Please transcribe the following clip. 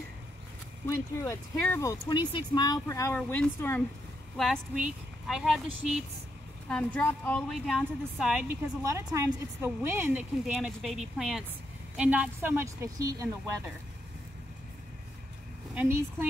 Went through a terrible 26 mile per hour windstorm last week. I had the sheets dropped all the way down to the side because a lot of times it's the wind that can damage baby plants and not so much the heat and the weather. And these